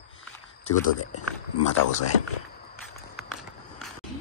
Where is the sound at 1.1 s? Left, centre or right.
Left.